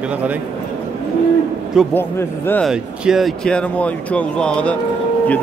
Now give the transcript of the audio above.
Qarang. Ko'p boqmaysiz-a, 2, 2,5 oy, 3 oy uzog'ida.